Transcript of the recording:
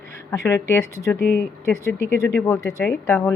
আসলে টেস্টের দিকে যদি বলতে চাই তাহলে।